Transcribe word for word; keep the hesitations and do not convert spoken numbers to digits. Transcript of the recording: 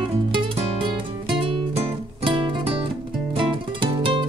(no speech)